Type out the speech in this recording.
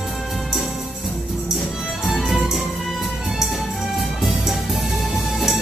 (no speech)